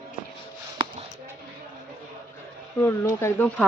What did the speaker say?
পুরো লোক একদম।